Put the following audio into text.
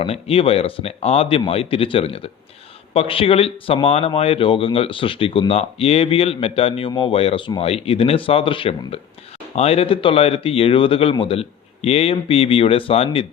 ഈ വൈറസിനെ ആദ്യമായി തിരിച്ചറിഞ്ഞത്. പക്ഷികളിൽ സമാനമായ രോഗങ്ങൾ സൃഷ്ടിക്കുന്ന ഏവിയൽ മെറ്റാന്യൂമോ വൈറസുമായി ഇതിന് സാദൃശ്യമുണ്ട്. 1970കൾ മുതൽ AMPVയുടെ സാന്നിധ്യം.